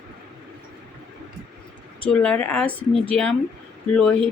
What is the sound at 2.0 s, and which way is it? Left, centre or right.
Speech, centre.